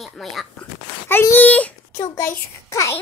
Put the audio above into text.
Maya. Hali! So guys, kain.